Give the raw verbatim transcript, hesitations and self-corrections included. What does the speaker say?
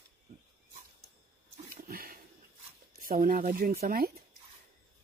So now I drink some of it.